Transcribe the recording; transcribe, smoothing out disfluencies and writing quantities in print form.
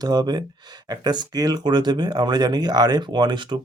হবে, একটা স্কেল করে দেবে। আমরা জানি কি RF 1:.